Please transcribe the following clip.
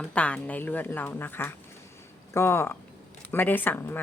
ำตาลในเลือดเรานะคะ ก็ ไม่ได้สั่งมา